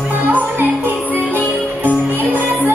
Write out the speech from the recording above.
पाऊल भिजली.